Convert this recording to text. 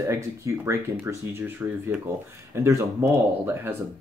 Execute break-in procedures for your vehicle. And there's a mall that has a